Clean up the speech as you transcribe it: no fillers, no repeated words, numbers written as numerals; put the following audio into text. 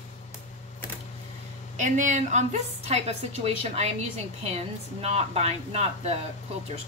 And then on this type of situation, I am using pins, not the quilter's